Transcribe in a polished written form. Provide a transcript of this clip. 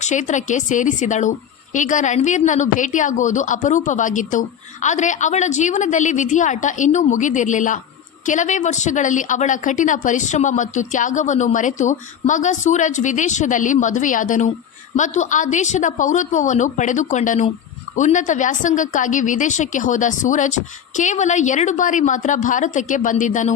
ಕ್ಷೇತ್ರಕ್ಕೆ ಸೇರಿಸಿದಳು. ಈಗ ರಣವೀರ್ನನ್ನು ಭೇಟಿಯಾಗುವುದು ಅಪರೂಪವಾಗಿತ್ತು. ಆದರೆ ಅವಳ ಜೀವನದಲ್ಲಿ ವಿಧಿಯಾಟ ಇನ್ನೂ ಮುಗಿದಿರಲಿಲ್ಲ. ಕೆಲವೇ ವರ್ಷಗಳಲ್ಲಿ ಅವಳ ಕಠಿಣ ಪರಿಶ್ರಮ ಮತ್ತು ತ್ಯಾಗವನ್ನು ಮರೆತು ಮಗ ಸೂರಜ್ ವಿದೇಶದಲ್ಲಿ ಮದುವೆಯಾದನು ಮತ್ತು ಆ ದೇಶದ ಪೌರತ್ವವನ್ನು ಪಡೆದುಕೊಂಡನು. ಉನ್ನತ ವ್ಯಾಸಂಗಕ್ಕಾಗಿ ವಿದೇಶಕ್ಕೆ ಹೋದ ಸೂರಜ್ ಕೇವಲ ಎರಡು ಬಾರಿ ಮಾತ್ರ ಭಾರತಕ್ಕೆ ಬಂದಿದ್ದನು.